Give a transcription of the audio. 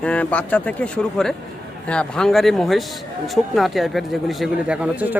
বাচ্চা থেকে শুরু করে ভাঙ্গারি মহিষ, শুকনা টাইপের যেগুলি সেগুলি দেখানোর চেষ্টা।